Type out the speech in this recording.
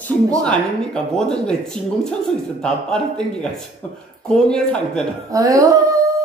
진공 아닙니까? 모든 거 진공 청소기에서 다 빨아당겨가지고 공의 상태로. 아유.